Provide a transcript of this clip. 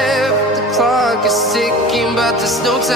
The clock is ticking, but there's no time.